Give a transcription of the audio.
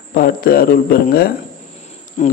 பார்த்து அருள் பெறுங்க.